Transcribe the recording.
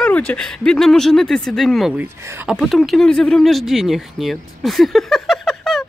Короче, бідному женитися, день молить. А потом кинулись, я говорю, у меня ж денег нет.